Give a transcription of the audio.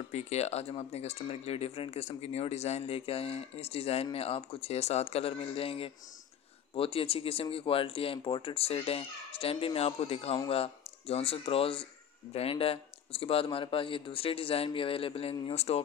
PK। आज हम अपने कस्टमर के लिए डिफरेंट किस्म की न्यू डिज़ाइन लेके आए हैं। इस डिज़ाइन में आपको 6-7 कलर मिल जाएंगे। बहुत ही अच्छी किस्म की क्वालिटी है, इंपोर्टेड सेट है। स्टैम्प भी मैं आपको दिखाऊंगा, Johnson pros brand है। उसके बाद हमारे पास ये दूसरे डिज़ाइन भी अवेलेबल हैं, न्यू स्टॉक।